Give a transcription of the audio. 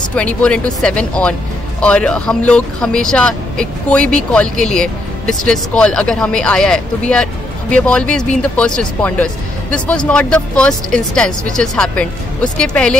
24/7 on और हम लोग हमेशा एक कोई भी कॉल के लिए, डिस्ट्रेस कॉल अगर हमें आया है तो we have always been the first responders. This was not the first instance which has happened. उसके पहले।